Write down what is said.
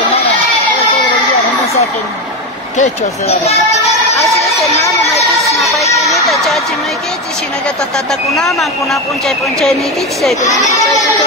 Hermana, todo boliviano, un mensaje en quechua será. Así es, hermano, maypichus napaykuynita chachimuykichis, hinallataq tatakunaman kunan p'unchay p'unchayniykichis chaykunaman.